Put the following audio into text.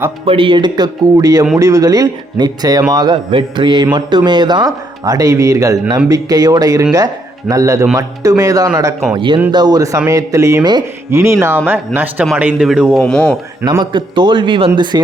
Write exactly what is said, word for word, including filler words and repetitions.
அப்படி எடுக்கக்கூடிய முடிவுகளில் நிச்சயமாக வெற்றியை மட்டுமே தான் அடைவீர்கள். நம்பிக்கையோடு இருங்க, நல்லது மட்டுமே தான் நடக்கும். எந்த ஒரு சமயத்திலையுமே இனி நாம் நஷ்டமடைந்து விடுவோமோ, நமக்கு தோல்வி வந்து.